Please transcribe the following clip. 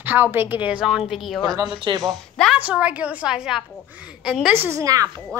How big it is on video. Put it on the table. That's a regular size apple. And this is an apple.